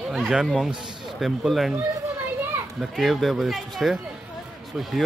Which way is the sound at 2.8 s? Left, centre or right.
Centre.